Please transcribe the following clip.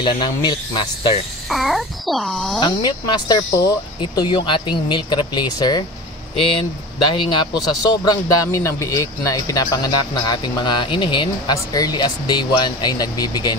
Ng Milk Master. Okay. Ang Milk Master po, ito yung ating milk replacer. And dahil nga po sa sobrang dami ng biik na ipinapanganak ng ating mga inahin, as early as day 1 ay nagbibigay